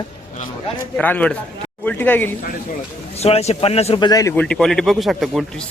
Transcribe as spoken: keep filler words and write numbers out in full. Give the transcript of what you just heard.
रानवड. गोल्टी काय गेली? सोळाशे पन्नास रुपये जाईल गोल्टी. क्वालिटी बघू शकता गोल्टी.